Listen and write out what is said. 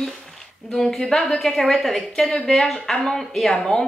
Donc barre de cacahuètes avec canneberge, amandes et amandes.